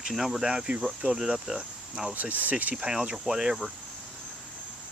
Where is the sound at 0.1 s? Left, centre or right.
Centre.